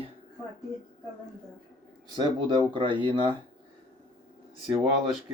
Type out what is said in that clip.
Папі календар. Все буде Україна. Сівалочки.